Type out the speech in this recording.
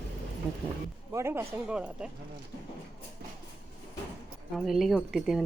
ಬರ್ತಾರೆ. Boarding pass board. ನಾವು ಎಲ್ಲಿಗೆ ಹೋಗ್ತಿದ್ದೇವೆ?